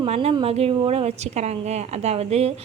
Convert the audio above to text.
மன மகிழ்வோடு வச்சுக்கிறாங்க. அதாவது.